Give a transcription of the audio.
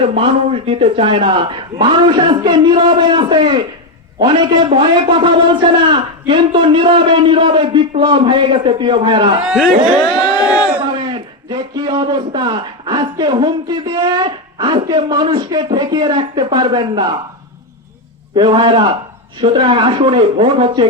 মানুষ দিতে চায় না। মানুষ আজকে নীরবে আছে, অনেকে ভয়ে কথা বলছে না, কিন্তু নীরবে নীরবে বিপ্লব হয়ে গেছে। প্রিয় ভাইরা, পাবেন যে কি অবস্থা। আজকে হুমকি দিয়ে আজকে মানুষকে ঠেকিয়ে রাখতে পারবেন না প্রিয় ভাইরা। সুতরাং আসুন, এই ভোট হচ্ছে।